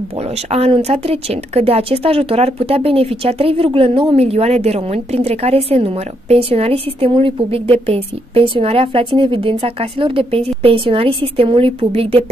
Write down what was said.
Boloș a anunțat recent că de acest ajutor ar putea beneficia 3,9 milioane de români, printre care se numără pensionarii sistemului public de pensii, pensionarii aflați în evidența caselor de pensii, pensionarii sistemului public de